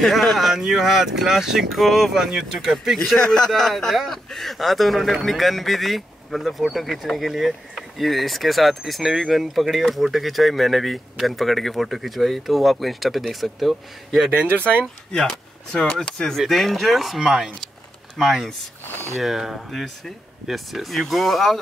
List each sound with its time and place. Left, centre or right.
0.0 s a man's voice: centre
3.2 s a man's voice: centre
14.4 s speech: right
15.1 s a man's voice: centre
16.3 s speech: centre